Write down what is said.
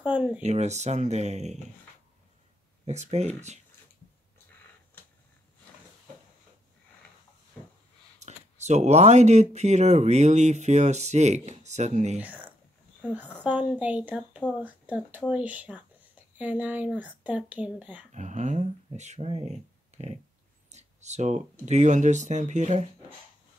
Sunday. It was Sunday. Next page. So why did Peter really feel sick suddenly? On Sunday, the toy shop, and I'm stuck in bed. Uh-huh, that's right. Okay. So do you understand, Peter?